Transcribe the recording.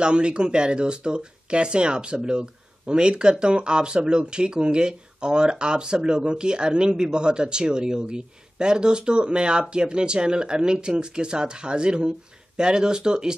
अस्सलाम प्यारे दोस्तों, कैसे हैं आप सब लोग। उम्मीद करता हूं आप सब लोग ठीक होंगे और आप सब लोगों की अर्निंग भी बहुत अच्छी हो रही होगी। प्यारे दोस्तों, मैं आपकी अपने channel earning things के साथ हाजिर हूं। प्यारे दोस्तों, इस